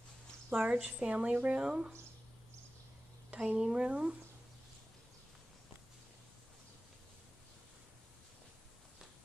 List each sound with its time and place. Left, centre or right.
0.6 s a woman's voice: right
3.4 s a woman's voice: right